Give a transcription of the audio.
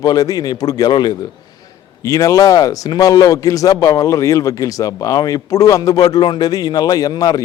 పోలేదు, ఈయన ఎప్పుడు గెలవలేదు. ఈయనల్లా సినిమాల్లో వకీల్ సాబ్, ఆమె రియల్ వకీల్ సాబ్. ఆమె ఎప్పుడూ అందుబాటులో ఉండేది. ఈయనల్లా ఎన్ఆర్.